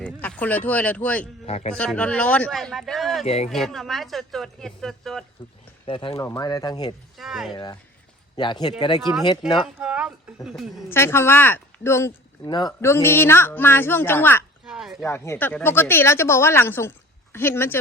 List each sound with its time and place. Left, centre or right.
0.0 s speech: centre
1.5 s speech: left
1.7 s speech: centre
3.2 s speech: left
3.5 s speech: centre
5.8 s speech: centre
7.2 s speech: centre
7.5 s speech: centre
9.6 s speech: centre
15.0 s speech: centre